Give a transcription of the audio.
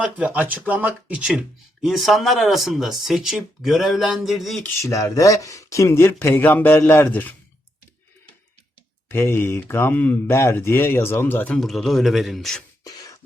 Ve açıklamak için insanlar arasında seçip görevlendirdiği kişiler de kimdir? Peygamberlerdir. Peygamber diye yazalım. Zaten burada da öyle verilmiş.